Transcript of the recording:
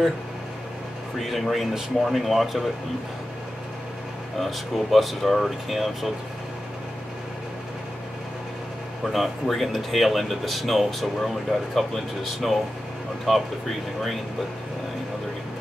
Freezing rain this morning, lots of it. And school buses are already canceled. We're getting the tail end of the snow, so we're only got a couple inches of snow on top of the freezing rain, but you know, they're getting